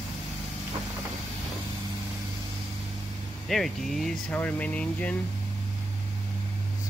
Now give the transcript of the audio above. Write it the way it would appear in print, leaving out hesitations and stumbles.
There it is, our main engine.